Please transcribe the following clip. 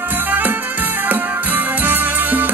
(no speech)